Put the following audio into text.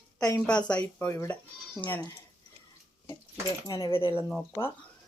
Time പാസ്സായി ഇപ്പോൾ ഇവിടെ ഇങ്ങനെ ഇത് ഇങ്ങനെ ഇവരെല്ലാം നോക്കുക.